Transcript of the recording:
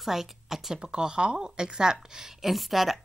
Like a typical haul, except instead